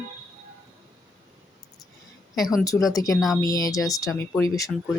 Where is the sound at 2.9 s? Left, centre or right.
Centre.